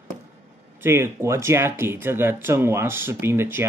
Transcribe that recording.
这个国家给这个阵亡士兵的家。